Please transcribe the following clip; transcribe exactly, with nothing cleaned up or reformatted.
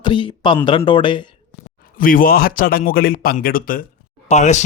രാത്രി പന്ത്രണ്ടോടെ വിവാഹ ചടങ്ങുകളിൽ പങ്കെടുത്ത് പഴശ്ശി.